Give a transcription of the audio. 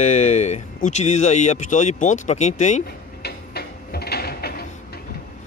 Utiliza aí a pistola de ponta para quem tem.